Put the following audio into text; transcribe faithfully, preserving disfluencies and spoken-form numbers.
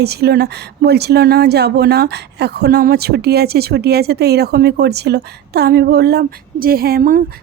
চাইছিল না, বলছিল না যাব না, এখনও আমার ছুটি আছে ছুটি আছে, তো এরকমই করছিল। তো আমি বললাম যে হ্যাঁ মা।